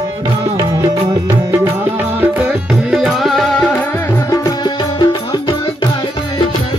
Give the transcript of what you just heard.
राम ने याद किया है हमें, हम दर्शन।